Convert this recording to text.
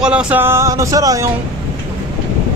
Ka lang sa ano sir, yung.